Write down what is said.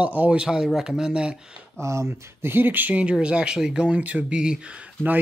Always highly recommend that. The heat exchanger is actually going to be nice.